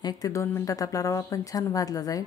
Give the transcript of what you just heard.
1 ते 2 मिनिटात आपला रवा पण छान भाजला जाईल.